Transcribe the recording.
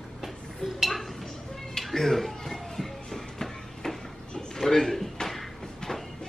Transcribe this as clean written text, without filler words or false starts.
Yeah. What is it?